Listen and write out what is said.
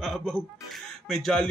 Babaw. May Jolly.